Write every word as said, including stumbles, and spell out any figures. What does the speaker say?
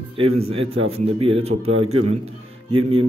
Evinizin etrafında bir yere toprağa gömün. yirmi yirmi